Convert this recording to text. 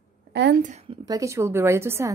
And package will be ready to send.